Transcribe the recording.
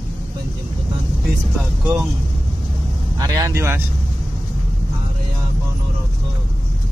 Penjemputan bis Bagong. Area ndi, Mas? Area Ponorogo.